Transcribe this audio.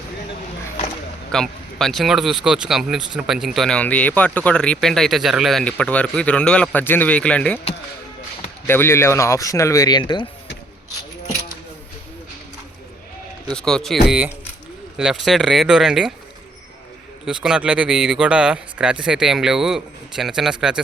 Punching కూడా చూసుకోవచ్చు, company నుంచి వచ్చిన పంచింగ్తోనే ఉంది. ఏ పార్ట్ కూడా రీపెయింట్ అయితే జరగలేదండి ఇప్పటి వరకు. ఇది 2018 వెహికల్ అండి. W11 optional variant చూసుకోవచ్చు. ఇది left side rare door అండి. చూసుకున్నట్లయితే ఇది కూడా స్క్రాచెస్ అయితే ఏం లేవు, చిన్న చిన్న స్క్రాచెస్.